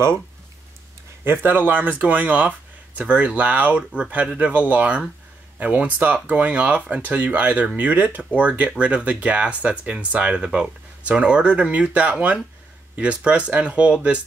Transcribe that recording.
Boat. If that alarm is going off, it's a very loud, repetitive alarm. It won't stop going off until you either mute it or get rid of the gas that's inside of the boat. So in order to mute that one, you just press and hold this.